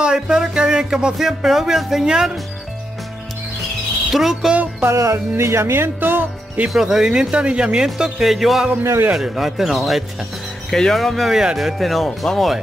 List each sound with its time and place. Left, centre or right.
0.0 s music: centre
1.1 s speech: centre
4.1 s speech: centre
4.8 s music: right
5.4 s speech: right
6.7 s speech: centre
8.2 s speech: centre